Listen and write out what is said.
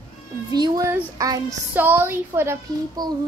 Viewers, I'm sorry for the people who